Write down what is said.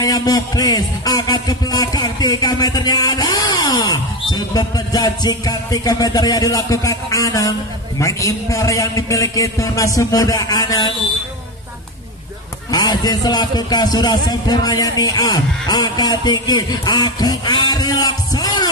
Muklis angkat ke belakang 3 meternya ada. Cukup menjanjikan 3 meter yang dilakukan Anang. Main impor yang dimiliki Tunas Muda Anang. Aziz lakukan sudah sempurnanya Niat. Angkat tinggi Agung Ari Laksono.